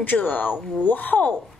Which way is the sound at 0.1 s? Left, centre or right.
Left.